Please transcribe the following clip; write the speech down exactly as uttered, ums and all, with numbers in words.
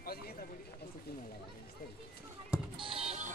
अस्ति तिमीहरूलाई भएको जस्तै।